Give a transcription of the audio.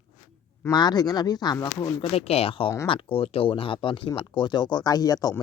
มาถึงอันดับที่3แล้วคุณก็ได้แก่ของหมัดโกโจนะครับตอนที่หมัดโกโจก็ใกล้ที่จะตก